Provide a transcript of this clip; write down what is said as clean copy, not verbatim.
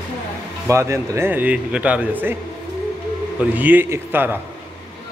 वाद्य यंत्र है ये गिटार जैसे। और ये एक तारा।